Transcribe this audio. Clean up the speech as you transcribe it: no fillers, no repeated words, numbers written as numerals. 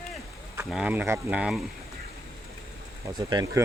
น้ำนะครับน้ำ พอสแตนเครื่อง